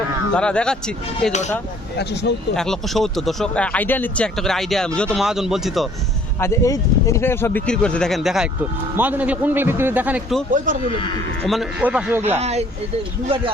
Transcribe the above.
তারা দেখাচ্ছি এই জোড়াটা 170। 1,70,000। দর্শক আইডিয়া নিচ্ছে একটা করে আইডিয়া, যেহেতু মহাজন বলছি তো। আজ এগুলো সব বিক্রি করছে, দেখেন দেখা একটু মহাজন, এগুলো কোনগুলো বিক্রি করছে দেখান একটু। ওই পারগুলো। মানে ওই পাশে ওগুলা। হ্যাঁ, এই যে।